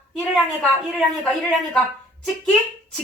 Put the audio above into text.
1을 향해 가, 1을 향해 가, 1을 향해 가. 찍기.